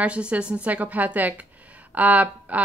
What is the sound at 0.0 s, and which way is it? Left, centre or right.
Speech, right.